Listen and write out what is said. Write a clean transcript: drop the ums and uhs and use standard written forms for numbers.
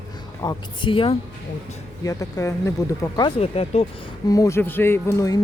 Акція. От, я таке не буду показувати, а то може вже воно і